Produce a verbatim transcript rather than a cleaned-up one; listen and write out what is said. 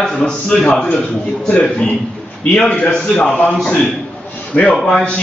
怎么思考这个图这个题？你有你的思考方式，没有关系。